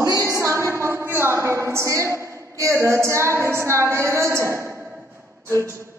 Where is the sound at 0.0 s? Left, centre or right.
Right.